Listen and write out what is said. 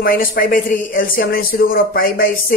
Minus pi by 3, LCM લઈને સીધું કરો, પાઈ બાય.